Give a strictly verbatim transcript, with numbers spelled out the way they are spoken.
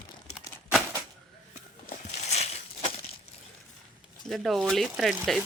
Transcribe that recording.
ഇത് ഡോളി ത്രെഡ്.